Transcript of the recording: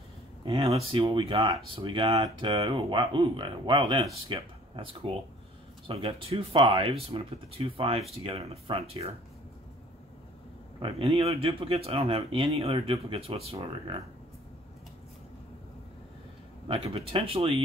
And let's see what we got. So we got, a wild and a skip. That's cool. So I've got 2 fives. I'm going to put the 2 fives together in the front here. Do I have any other duplicates? I don't have any other duplicates whatsoever here. I could potentially